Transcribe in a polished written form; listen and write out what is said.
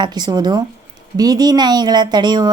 ಹಾಕಿಸುವುದು, ಬೀದಿ ನಾಯಿಗಳ ತಡೆಯುವ.